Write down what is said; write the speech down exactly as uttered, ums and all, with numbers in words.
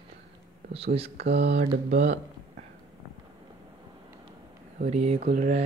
दोस्तों इसका डब्बा और ये खुल रहा है।